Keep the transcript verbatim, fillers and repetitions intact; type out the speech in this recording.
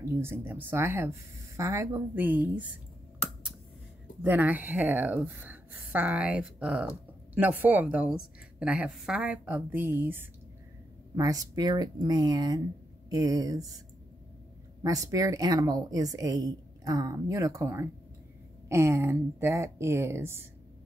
Using them. So I have five of these. Then I have five of, no, four of those. Then I have five of these. My spirit man is, my spirit animal is a um, unicorn. And that is